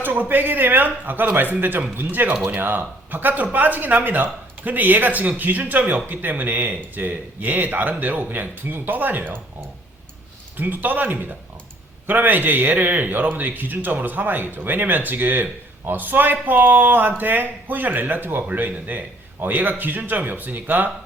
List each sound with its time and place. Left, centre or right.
0.0 s speech: right
10.6 s speech: right